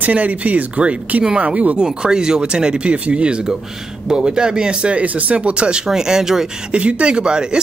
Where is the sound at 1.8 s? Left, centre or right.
Centre.